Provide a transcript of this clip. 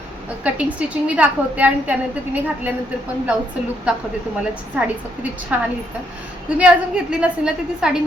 Cutting stitching मी दाखवते आणि त्यानंतर तिने घातल्यानंतर पण ब्लाऊजचं लुक दाखवते तुम्हाला. साडीचं किती छान दिसतं. तुम्ही अजून घेतली नसेल ना तर ती साडी.